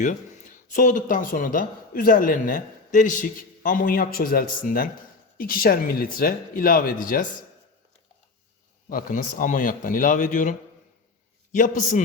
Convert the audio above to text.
Soğuduktan sonra da üzerlerine derişik amonyak çözeltisinden 2'şer mililitre ilave edeceğiz. Bakınız, amonyaktan ilave ediyorum. Yapısında